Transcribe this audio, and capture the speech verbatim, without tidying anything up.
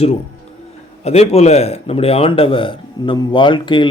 அதே போல நம்முடைய ஆண்டவர் நம் வாழ்க்கையில்.